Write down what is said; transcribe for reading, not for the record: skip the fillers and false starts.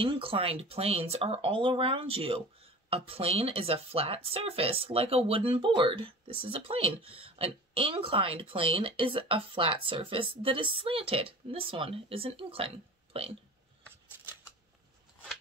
Inclined planes are all around you. A plane is a flat surface, like a wooden board. This is a plane. An inclined plane is a flat surface that is slanted. And this one is an inclined plane.